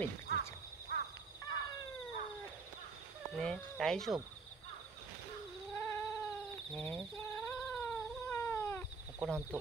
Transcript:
ミルクティーちゃん。ね、大丈夫。ね、怒らんと。